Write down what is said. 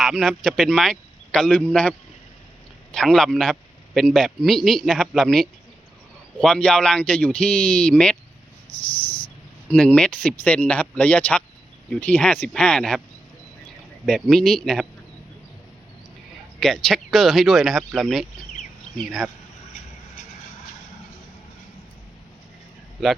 3นะครับ จะเป็นไม้กระลึมนะครับ ทั้งลำนะครับ เป็นแบบมินินะครับลำนี้ ความยาวรางจะอยู่ที่เมตร1เมตร10เซนนะครับ ระยะชักอยู่ที่55นะครับ แบบมินินะครับ แกะ checker ให้ด้วยนะครับลำนี้ นี่นะครับ รา